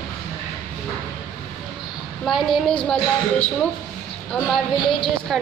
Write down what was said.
My name is Malhar Deshmukh. My village is.